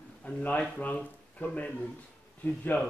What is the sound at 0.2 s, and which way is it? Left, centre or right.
Speech, left.